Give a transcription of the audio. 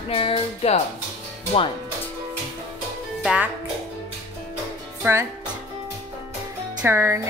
Go. 1, back, front, turn.